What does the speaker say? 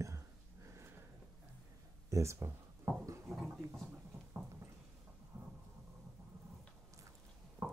Yes, Papa. You can take this mic.